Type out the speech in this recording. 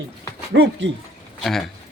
রূপ কি? হ্যাঁ।